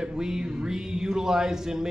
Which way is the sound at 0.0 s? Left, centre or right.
Centre.